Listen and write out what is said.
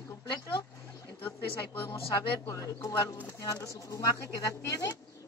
Completo. Entonces ahí podemos saber cómo va evolucionando su plumaje, qué edad tiene.